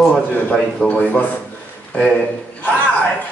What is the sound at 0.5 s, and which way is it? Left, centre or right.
Speech, centre.